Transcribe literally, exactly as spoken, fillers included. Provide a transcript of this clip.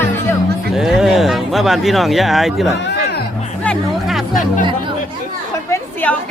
เออมาบ้านพี่น้องอย่าอายที่ล่ะ เพื่อนหนูค่ะเพื่อนหนู คนเป็นเสี่ยว